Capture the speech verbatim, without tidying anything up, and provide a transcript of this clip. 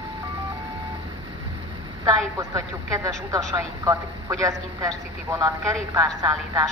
Tájékoztatjuk kedves utasainkat, hogy az Intercity vonat kerékpárszállítás.